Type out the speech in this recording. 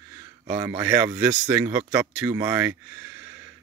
I have this thing hooked up to my